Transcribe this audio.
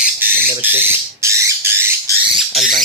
बंदे बच्चे। अल्पाइन।